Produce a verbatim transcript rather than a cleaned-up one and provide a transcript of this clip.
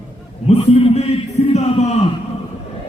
Muslim league Zindabad.